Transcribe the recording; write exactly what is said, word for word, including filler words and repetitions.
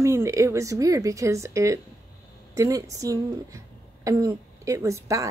I mean, it was weird because it didn't seem, I mean, it was bad.